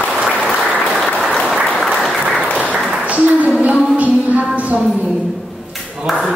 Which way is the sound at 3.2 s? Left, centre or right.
Right.